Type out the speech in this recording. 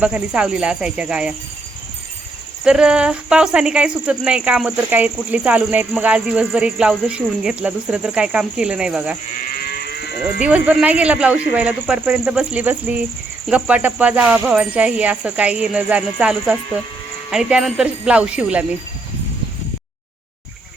खाली सावलीला असायच्या गाया. तर पावसाने काही सुचत नाही, कामं तर काही कुठली चालू नाहीत. मग आज दिवसभर एक ब्लाऊज शिवून घेतला, दुसरं तर काय काम केलं नाही बघा. दिवसभर नाही गेला ब्लाऊज शिवायला, दुपारपर्यंत बसली बसली गप्पा टप्पा जावा भावांच्या ही असं काय येणं जाणं चालूच असतं. आणि त्यानंतर ब्लाऊज शिवला मी.